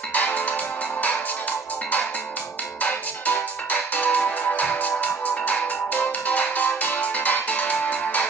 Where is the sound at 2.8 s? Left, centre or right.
Left.